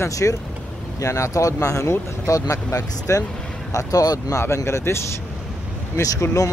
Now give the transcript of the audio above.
Share، يعني هتقعد مع هنود، هتقعد مع باكستان، هتقعد مع بنجلاديش، مش كلهم.